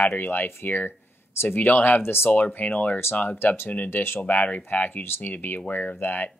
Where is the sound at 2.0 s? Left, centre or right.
Left.